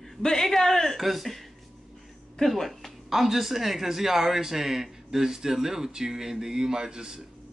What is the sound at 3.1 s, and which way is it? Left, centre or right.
Speech, centre.